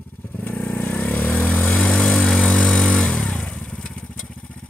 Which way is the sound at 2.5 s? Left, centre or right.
Centre.